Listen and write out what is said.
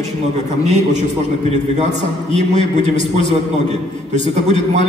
Очень много камней, очень сложно передвигаться, и мы будем использовать ноги. То есть это будет маленький.